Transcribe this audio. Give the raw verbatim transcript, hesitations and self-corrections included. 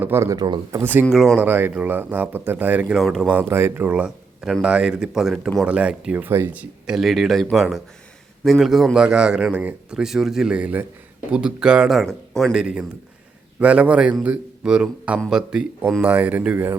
പറഞ്ഞിട്ടുള്ളത്. അപ്പോൾ single ഓണറായിട്ടുള്ള നാൽപ്പത്തെട്ടായിരം kilometre മാത്രമായിട്ടുള്ള രണ്ടായിരത്തി പതിനെട്ട് model Activa five G L E D ടൈപ്പാണ്. നിങ്ങൾക്ക് സ്വന്തമാക്കാൻ ആഗ്രഹമുണ്ടെങ്കിൽ തൃശ്ശൂർ ജില്ലയിലെ പുതുക്കാടാണ് വണ്ടി ഇരിക്കുന്നത്. വില പറയുന്നത് വെറും അമ്പത്തി ഒന്നായിരം രൂപയാണ്.